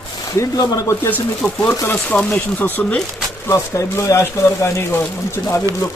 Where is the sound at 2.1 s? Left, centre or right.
Centre.